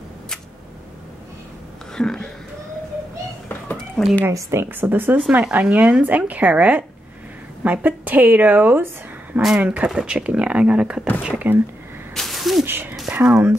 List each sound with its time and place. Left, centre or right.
2.0 s speech: centre
4.0 s speech: centre
4.3 s a woman's voice: right
4.6 s speech: right
5.5 s speech: right
9.9 s speech: right
11.3 s speech: right
12.1 s a sound: centre
12.6 s speech: right